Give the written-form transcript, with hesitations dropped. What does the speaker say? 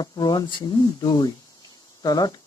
পূৰণ চিন 2। তলত।